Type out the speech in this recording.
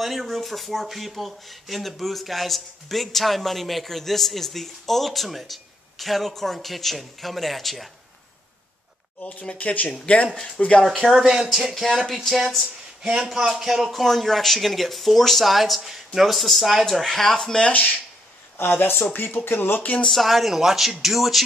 Plenty of room for 4 people in the booth, guys. Big time moneymaker. This is the ultimate kettle corn kitchen coming at you. Ultimate kitchen. Again, we've got our caravan canopy tents, hand pop kettle corn. You're actually going to get 4 sides. Notice the sides are half mesh. That's so people can look inside and watch you do what you